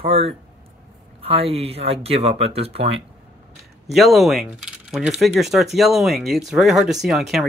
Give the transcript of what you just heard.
Part, I give up at this point. Yellowing. When your figure starts yellowing, it's very hard to see on camera.